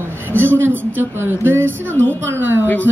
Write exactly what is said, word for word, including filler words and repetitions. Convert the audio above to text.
이제 시간 진짜 빠르다. 네, 시간 너무 빨라요.